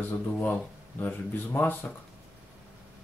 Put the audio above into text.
Задувал даже без масок.